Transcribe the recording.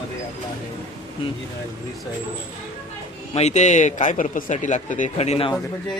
मध्ये आपला आहे engine oil, Greece oil. मग इथे काय पर्पजसाठी लागतं ते खनिना वगैरे? म्हणजे.